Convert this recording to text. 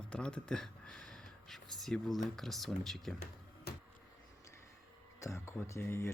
Втратити, щоб всі були красунчики. Так, от я її.